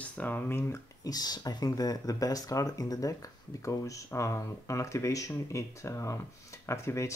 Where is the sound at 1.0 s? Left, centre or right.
Left.